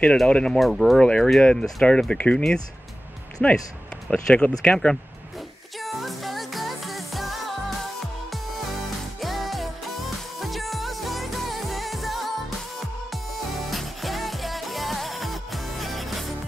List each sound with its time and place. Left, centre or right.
0.3 s speech: centre
0.6 s speech: centre
0.9 s speech: centre
5.8 s music: centre
9.2 s music: centre